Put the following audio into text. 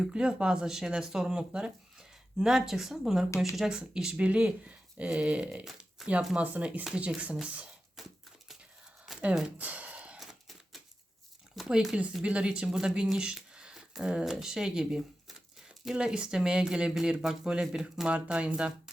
Yüklüyor bazı şeyler, sorumlulukları. Ne yapacaksın? Bunları konuşacaksın. İşbirliği yapmasını isteyeceksiniz. Evet. Kupa ikilisi birileri için burada bir niş şey gibi. Birileri istemeye gelebilir. Bak böyle bir Mart ayında.